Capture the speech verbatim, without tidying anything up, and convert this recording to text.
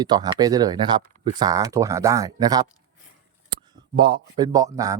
ติดต่อหาเป้ได้เลยนะครับปรึกษาโทรหาได้นะครับ เบาะเป็นเบาะหนัง